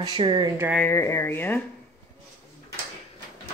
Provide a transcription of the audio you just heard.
Washer and dryer area.